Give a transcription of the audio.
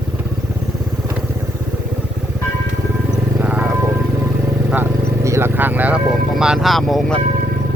ครับผม พระตีระฆังแล้วครับผมประมาณ5 โมงแล้ว